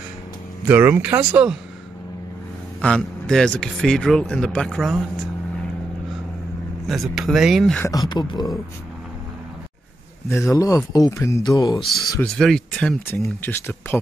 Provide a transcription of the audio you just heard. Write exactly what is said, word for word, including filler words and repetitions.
Durham Castle. And there's a cathedral in the background. There's a plane up above. There's a lot of open doors, so it's very tempting just to pop.